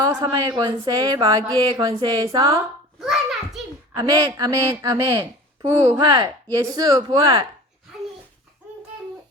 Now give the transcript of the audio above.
사망의 권세, 마귀의 권세에서 구원하심. 아멘, 아멘, 아멘. 부활, 예수 부활. 아니.